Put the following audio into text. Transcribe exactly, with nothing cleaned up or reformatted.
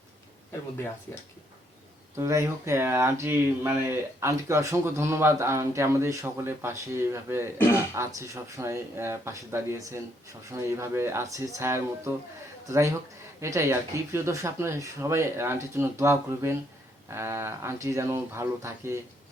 এর মধ্যে আছি আর কি। তো যাই হোক, আহ, আন্টি মানে আন্টিকে অসংখ্য ধন্যবাদ। আন্টি আমাদের সকলের পাশে এইভাবে আহ, আছে, সবসময় আহ, পাশে দাঁড়িয়েছেন, সবসময় এইভাবে আছে ছায়ার মতো। তো যাই হোক, এটাই আর কি। প্রিয় দর্শক, আপনারা সবাই আন্টির জন্য দোয়া করবেন, আহ, আন্টি যেন ভালো থাকে।